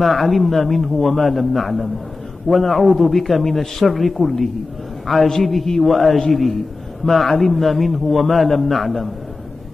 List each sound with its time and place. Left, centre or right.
0.0 s a man's voice: centre